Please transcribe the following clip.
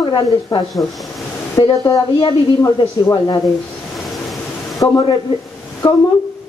Grandes pasos, pero todavía vivimos desigualdades. Como